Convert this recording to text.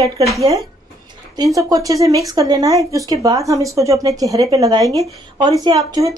Add कर दिया है। तो इन सबको अच्छे से मिक्स कर लेना है। उसके बाद हम इसको जो अपने चेहरे पे लगाएंगे और इसे आप जो है।